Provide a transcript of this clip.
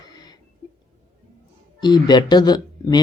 ಈ ಬೆಟ್ಟದ.